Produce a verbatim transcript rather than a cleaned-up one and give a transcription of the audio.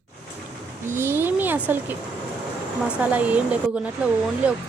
ఏమీ అసలుకి మసాలా ఏం లేకోకున్నట్లు ఓన్లీ.